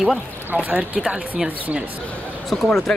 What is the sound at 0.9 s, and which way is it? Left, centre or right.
Speech, centre.